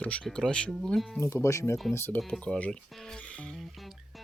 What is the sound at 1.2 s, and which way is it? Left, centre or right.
Speech, left.